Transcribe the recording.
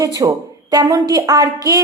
তেমনটি আর কে?